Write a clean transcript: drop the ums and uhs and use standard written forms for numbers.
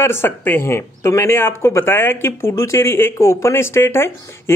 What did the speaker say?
कर सकते हैं। तो मैंने आपको बताया कि पुडुचेरी एक ओपन स्टेट है।